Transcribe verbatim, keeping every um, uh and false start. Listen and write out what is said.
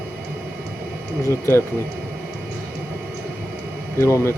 Вже теплий. Пірометр.